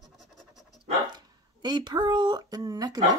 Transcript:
A pearl necklace.